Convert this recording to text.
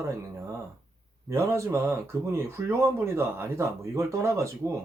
살아있느냐. 미안하지만 그분이 훌륭한 분이다 아니다 뭐 이걸 떠나가지고.